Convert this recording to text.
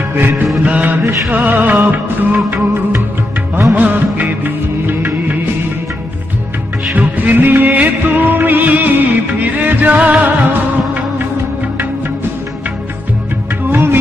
বেদনার সবটুকু আমাকে দিয়ে সুখ নিয়ে তুমি ফিরে যাও। তুমি।